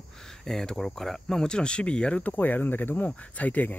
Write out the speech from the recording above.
ところから、まあもちろん守備やるとこはやるんだけども、最低限。